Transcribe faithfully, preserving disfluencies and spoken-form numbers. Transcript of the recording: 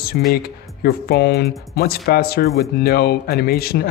To make your phone much faster with no animation.